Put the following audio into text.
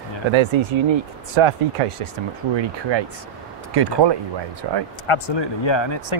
But there's these unique surf ecosystem which really creates good quality waves, right? Absolutely, yeah. And it's